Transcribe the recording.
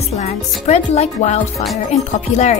Land spread like wildfire in popularity.